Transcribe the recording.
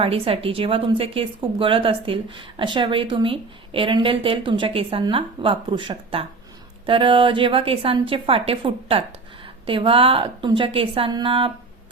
वाढीसाठी जेव्हा तुमचे केस खूप गळत असतील अशा वेळी तुम्ही एरंडेल तेल तुमच्या केसांना वापरू शकता. तर जेव्हा केसांचे फाटे फुटतात तेव्हा तुमच्या केसांना